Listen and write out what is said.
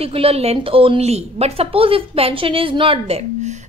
Particular length only. But suppose if mention is not there,